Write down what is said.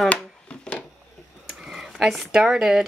I started